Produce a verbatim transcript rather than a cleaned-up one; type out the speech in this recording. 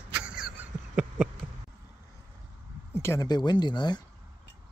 Getting a bit windy now.